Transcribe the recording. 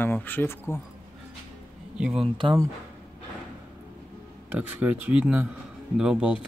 Обшивку. И вон там, так сказать, видно два болта.